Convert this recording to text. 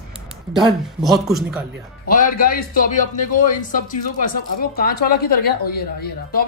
Done, बहुत कुछ निकाल लिया। और यार गाइस तो अभी अपने को इन सब चीजों को ऐसा, अभी वो कांच वाला किधर गया? ओ ये रहा, ये रहा। तो।